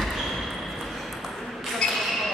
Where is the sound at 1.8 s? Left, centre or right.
Left.